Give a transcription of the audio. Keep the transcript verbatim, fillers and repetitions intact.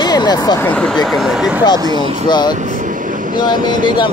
They in that fucking predicament. They probably on drugs. You know what I mean? They done